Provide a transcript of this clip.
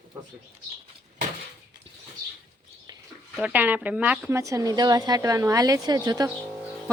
તો અટાણે આપણે માખ મચ્છરની દવા છાંટવાનું હાલે છે, જો તો.